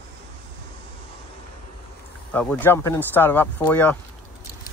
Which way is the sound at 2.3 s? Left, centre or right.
Centre.